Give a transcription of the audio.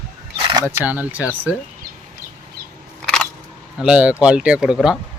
நல்லா channel chase நல்லா குவாலிட்டியாக கொடுக்குறோம்.